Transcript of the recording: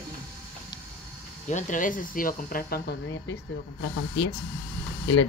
Yo entre veces iba a comprar pan cuando tenía pisto, iba a comprar pan tieso. Y les